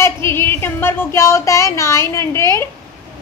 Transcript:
3 digit number, वो क्या होता है? 900।